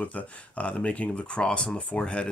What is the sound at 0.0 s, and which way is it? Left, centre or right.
Speech, left.